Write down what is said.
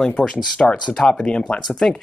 Portion starts, the top of the implant. So think